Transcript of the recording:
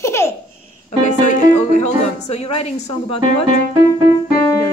Okay, so hold on. So you're writing a song about what?